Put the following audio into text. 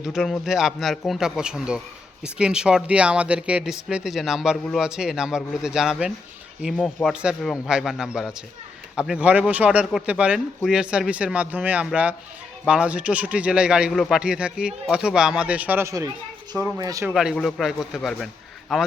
দুটোর মধ্যে আপনার কোনটা পছন্দ, স্ক্রিনশট দিয়ে আমাদেরকে ডিসপ্লেতে যে নাম্বারগুলো আছে এই নাম্বারগুলোতে জানাবেন। ইমো, হোয়াটসঅ্যাপ এবং ভাইবার নাম্বার আছে। আপনি ঘরে বসে অর্ডার করতে পারেন। কুরিয়ার সার্ভিসের মাধ্যমে আমরা বাংলাদেশের 64 জেলায় গাড়িগুলো পাঠিয়ে থাকি, অথবা আমাদের সরাসরি শোরুমে এসেও গাড়িগুলো ক্রয় করতে পারবেন। আমাদের।